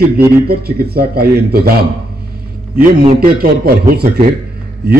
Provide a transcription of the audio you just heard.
दूरी पर चिकित्सा का ये इंतजाम ये मोटे तौर पर हो सके। ये।